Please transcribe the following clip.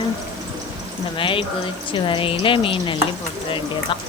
இந்த மாதிரி கொதிச்சு வரையில் மீன் அள்ளி போட்டுற வேண்டியதுதான்.